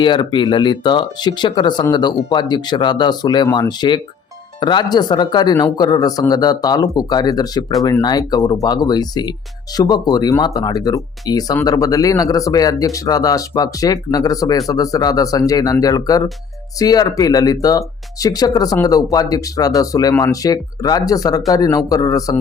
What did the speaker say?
CRP Lalitha, ಶಿಕ್ಷಕರ ಸಂಘದ ಉಪಾಧ್ಯಕ್ಷರಾದ ಸುಲೇಮಾನ್ ಶೇಖ್, ರಾಜ್ಯ ಸರಕಾರಿ ನೌಕರರ ಸಂಘದ ತಾಲೂಕು ಕಾರ್ಯದರ್ಶಿ ಪ್ರವೀಣ್ ನಾಯ್ಕ್ ಅವರು ಭಾಗವಹಿಸಿ ಶುಭ ಕೋರಿ ಮಾತನಾಡಿದರು. ಈ ಸಂದರ್ಭದಲ್ಲಿ ನಗರಸಭೆಯ ಅಧ್ಯಕ್ಷರಾದ ಅಶ್ಫಾಕ್ ಶೇಖ್, ನಗರಸಭೆಯ ಸದಸ್ಯರಾದ ಸಂಜಯ್ ನಂದೇಳ್ಕರ್, ಸಿಆರ್ಪಿ ಲಲಿತಾ, ಶಿಕ್ಷಕರ ಸಂಘದ ಉಪಾಧ್ಯಕ್ಷರಾದ ಸುಲೇಮಾನ್ ಶೇಖ್, ರಾಜ್ಯ ಸರ್ಕಾರಿ ನೌಕರರ ಸಂಘ.